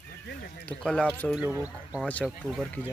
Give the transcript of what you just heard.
तो कल आप सभी लोगों को 5 अक्टूबर की।